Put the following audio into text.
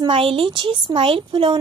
स्माइलीची smile फुलवून.